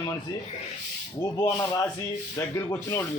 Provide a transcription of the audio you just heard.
మనిషి ఊపు అన్న రాసి దగ్గరికి వచ్చిన వాళ్ళు.